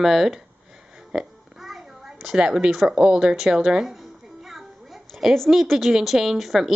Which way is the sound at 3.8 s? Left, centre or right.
Centre.